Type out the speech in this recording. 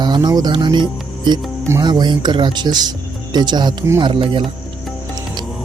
अनावधानाने एक महाभयंकर राक्षस त्याच्या हातून मारला गेला.